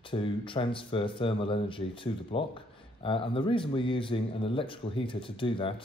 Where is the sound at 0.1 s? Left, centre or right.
Centre.